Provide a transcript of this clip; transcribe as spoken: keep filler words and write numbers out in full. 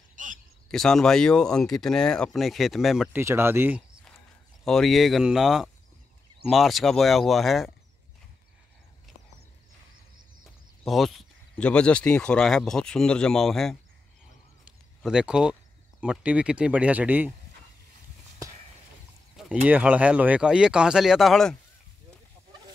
किसान भाइयों, अंकित ने अपने खेत में मट्टी चढ़ा दी और ये गन्ना मार्च का बोया हुआ है। बहुत ज़बरदस्त ही खोरा है, बहुत सुंदर जमाव है। और देखो मट्टी भी कितनी बढ़िया चढ़ी। ये हल है लोहे का। ये कहाँ से लिया था हल?